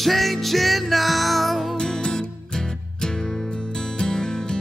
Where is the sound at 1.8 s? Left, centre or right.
Centre.